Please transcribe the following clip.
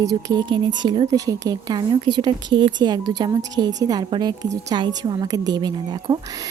জিজু কেক এনেছিল, তো সেই কেকটা আমিও কিছুটা খেয়েছি, 1-2 চামচ খেয়েছি। তারপরে কিছু চাইছি, ও আমাকে দেবে না দেখো।